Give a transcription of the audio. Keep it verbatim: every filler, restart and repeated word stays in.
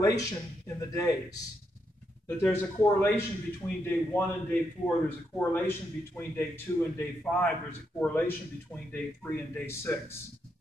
Correlation in the days. That there's a correlation between day one and day four, there's a correlation between day two and day five, there's a correlation between day three and day six.